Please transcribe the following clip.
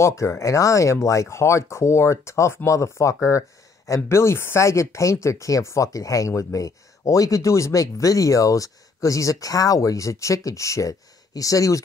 Walker, and I am like hardcore, tough motherfucker, and Billy Faggot Painter can't fucking hang with me. All he could do is make videos because he's a coward. He's a chicken shit. He said he was